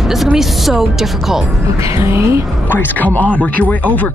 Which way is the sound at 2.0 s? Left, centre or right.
Right.